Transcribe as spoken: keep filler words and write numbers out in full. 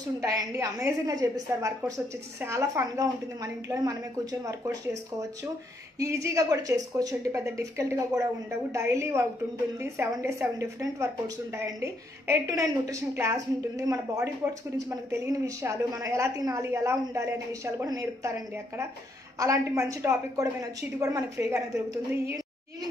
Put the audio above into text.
ఉంటాయండి. అమేజింగ్గా చేపిస్తారు వర్కౌట్స్ వచ్చేసి చాలా ఫన్గా ఉంటుంది. మన ఇంట్లోనే మనమే కూర్చొని వర్కౌట్స్ చేసుకోవచ్చు, ఈజీగా కూడా చేసుకోవచ్చు అండి, పెద్ద డిఫికల్ట్గా కూడా ఉండవు. డైలీ ఒకటి ఉంటుంది, seven days seven different workouts ఉంటాయండి. Eight to nine nutrition class ఉంటుంది. మన బాడీ పార్ట్స్ గురించి మనకు తెలియని విషయాలు, మనం ఎలా తినాలి, ఎలా ఉండాలి అనే విషయాలు కూడా నేర్పుతారండి అక్కడ. అలాంటి మంచి టాపిక్ కూడా వినొచ్చు. ఇది కూడా మనకు ఫ్రీగానే దొరుకుతుంది. ఈవినింగ్.